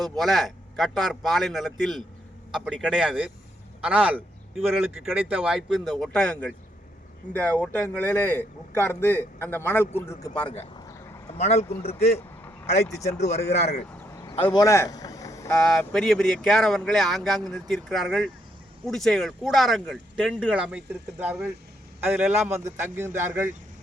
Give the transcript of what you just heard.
போல கட்டார் பாலை நிலத்தில் அப்படி கிடையாது. ஆனால் இவர்களுக்கு கிடைத்த வாய்ப்பு இந்த ஒட்டகங்கள். இந்த ஒட்டகங்களிலே உட்கார்ந்து அந்த மணல் குன்றுக்கு பாருங்க, மணல் குன்றுக்கு அழைத்து சென்று வருகிறார்கள். அதுபோல பெரிய பெரிய கேரவன்களை ஆங்காங்கு நிறுத்தியிருக்கிறார்கள். குடிசைகள், கூடாரங்கள், டெண்டுகள் அமைத்திருக்கின்றார்கள். அதிலெல்லாம் வந்து தங்குகின்றார்கள்.